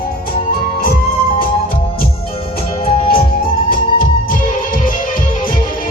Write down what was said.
(no speech)